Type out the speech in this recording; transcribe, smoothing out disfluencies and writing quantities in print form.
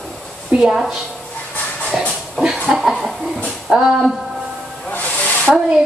Biatch. How many of